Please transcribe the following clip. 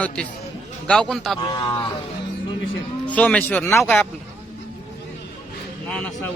39. गाव कोणतं आपलं? सोमेश्वर. नाव काय आपलं? नाना.